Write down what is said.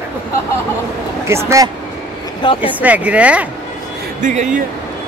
किस पे? इस पे गिरे दिख गई है।